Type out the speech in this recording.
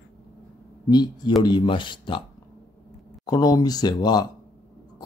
に寄りました。この店は。